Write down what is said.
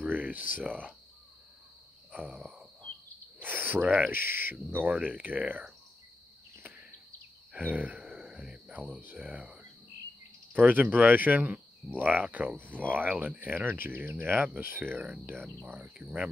Breathes fresh Nordic air. And he mellows out. First impression, lack of violent energy in the atmosphere in Denmark. You remember